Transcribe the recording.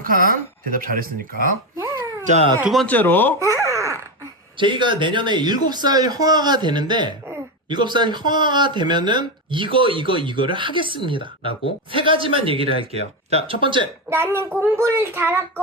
칸 대답 잘했으니까. 자, 두 번째로 제이가 내년에 7살 형아가 되는데 7살 형아가 되면은 이거 이거 이거를 하겠습니다 라고 세 가지만 얘기를 할게요. 자, 첫 번째. 나는 공부를 잘할.